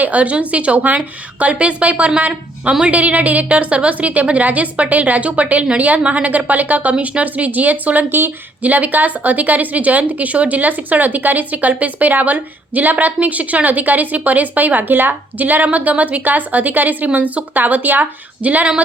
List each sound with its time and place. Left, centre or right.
0.0 s a woman's voice: right